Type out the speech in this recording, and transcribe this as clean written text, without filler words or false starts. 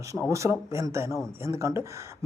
అవసరం ఎంతైనా ఉంది. ఎందుకంటే.